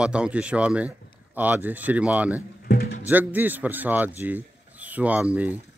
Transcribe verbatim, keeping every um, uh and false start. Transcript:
माताओं की सेवा में आज श्रीमान जगदीश प्रसाद जी स्वामी।